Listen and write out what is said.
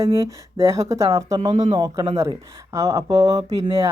ഇനി ദേഹമൊക്കെ തണർത്തണമെന്ന് നോക്കണം എന്നറിയും. അപ്പോൾ പിന്നെ.